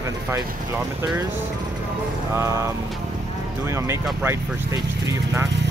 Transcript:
75 kilometers. Doing a makeup ride for stage 3 of NACS.